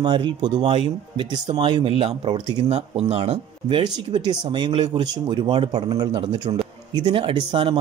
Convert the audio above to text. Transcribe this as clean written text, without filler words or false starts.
പൊതുവായും വ്യത്യസ്തമായുമെല്ലാം പ്രവർത്തിക്കുന്ന ഒന്നാണ്. വേഴ്ചയ്ക്ക് പറ്റിയ സമയങ്ങളെക്കുറിച്ചും ഒരുപാട് പഠനങ്ങൾ നടന്നിട്ടുണ്ട്. ഇതിന് അടിസ്ഥാനമായി.